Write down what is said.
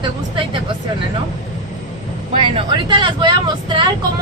Te gusta y te apasiona, ¿no? Bueno, ahorita les voy a mostrar cómo